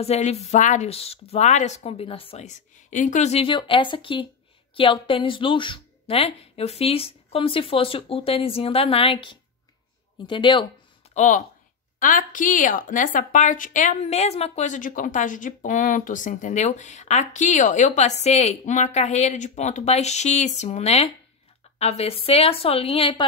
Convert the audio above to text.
Fazer ali várias combinações. Inclusive essa aqui, que é o tênis luxo, né? Eu fiz como se fosse o tênisinho da Nike, entendeu? Ó, aqui, ó, nessa parte é a mesma coisa de contagem de pontos, entendeu? Aqui, ó, eu passei uma carreira de ponto baixíssimo, né? AVC, a solinha e